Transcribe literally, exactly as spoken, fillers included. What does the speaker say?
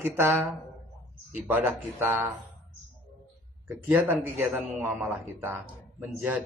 Kita, ibadah kita, kegiatan-kegiatan muamalah kita menjadi.